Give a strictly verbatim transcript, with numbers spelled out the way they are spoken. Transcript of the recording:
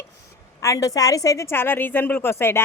And saris అయితే చాలా రీజనబుల్కి వస్తాయి.